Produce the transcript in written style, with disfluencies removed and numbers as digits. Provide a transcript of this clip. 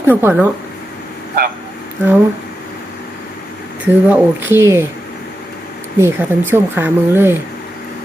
เนาะพ่อเนาะ ครับ เอาถือว่าโอเค นี่ค่ะท่านผู้ชมขามือเลย